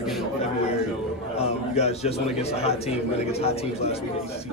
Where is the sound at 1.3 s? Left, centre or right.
Centre.